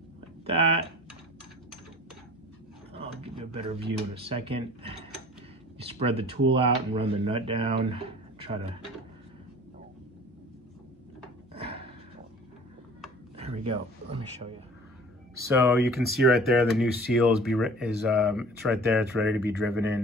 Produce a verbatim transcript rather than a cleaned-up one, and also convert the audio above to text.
Like that. I'll give you a better view in a second. You spread the tool out and run the nut down. Try to, there we go. Let me show you. So you can see right there, the new seal is, be, is um, it's right there. It's ready to be driven in.